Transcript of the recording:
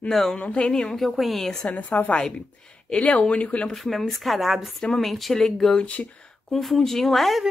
Não, não tem nenhum que eu conheça nessa vibe. Ele é único, ele é um perfume almiscarado, extremamente elegante, com um fundinho.